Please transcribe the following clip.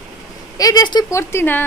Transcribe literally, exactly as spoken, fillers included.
এই ড্রেস তুই পরতি না।